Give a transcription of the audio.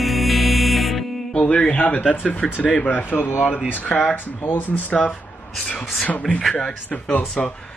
Well, there you have it. That's it for today, but I filled a lot of these cracks and holes and stuff. Still so many cracks to fill, so.